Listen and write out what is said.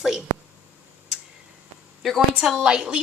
You're going to lightly